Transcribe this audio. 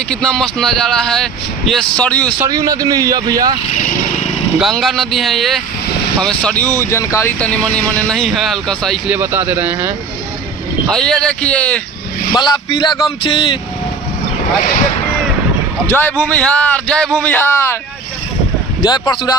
कितना मस्त नज़ारा है। ये सरयू नदी नहीं है भैया, गंगा नदी है ये। हमें सरयू जानकारी तनी मनी मने नहीं है, हल्का सा, इसलिए बता दे रहे हैं। आइए देखिए बला पीला गमछी। जय भूमिहार, जय भूमिहार, जय परशुराम।